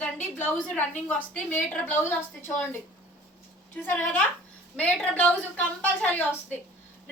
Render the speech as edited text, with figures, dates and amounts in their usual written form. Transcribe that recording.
అండి. Blouse running వస్తుంది, metre blouse వస్తుంది. చూడండి, చూసారు కదా, metre blouse compulsory వస్తుంది.